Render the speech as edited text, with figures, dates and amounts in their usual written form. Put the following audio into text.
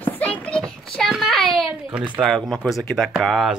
Sempre chama ele. Quando estraga alguma coisa aqui da casa.